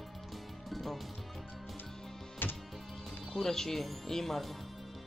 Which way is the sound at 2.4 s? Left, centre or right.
Left.